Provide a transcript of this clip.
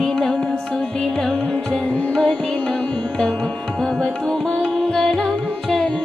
दिनं सुदिनं जन्मदिनं तव भवतु मङ्गलं.